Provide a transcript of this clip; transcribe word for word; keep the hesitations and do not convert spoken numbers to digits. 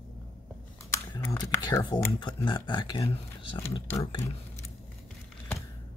And I'll have to be careful when putting that back in, because that one's broken.